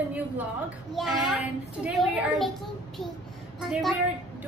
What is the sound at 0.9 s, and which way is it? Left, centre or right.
A child's voice, centre.